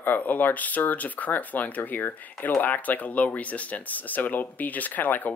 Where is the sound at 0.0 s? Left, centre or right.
Left.